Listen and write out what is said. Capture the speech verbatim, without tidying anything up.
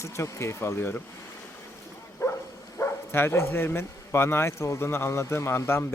Çok keyif alıyorum. Tercihlerimin bana ait olduğunu anladığım andan.